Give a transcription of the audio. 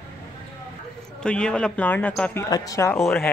तो ये वाला प्लांट ना काफ़ी अच्छा और है।